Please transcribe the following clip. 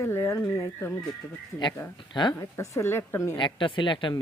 ছেলে আর মেয়ে তো আমি দেখতে পাচ্ছি না। হ্যাঁ, একটা ছেলে একটা মেয়ে। একটা ছেলে একটা।